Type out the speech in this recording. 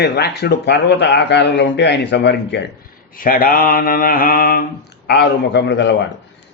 రాక్షసుడు పర్వత ఆకారంలో ఉంటే ఆయన సంహరించాడు. షడానన ఆరు ముఖములు గలవాడు.